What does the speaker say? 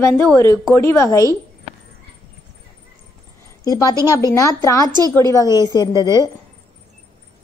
வந்து ஒரு கொடி வகை. இது பார்த்தீங்க அப்படின்னா திராட்சை கொடி வகையை சேர்ந்தது.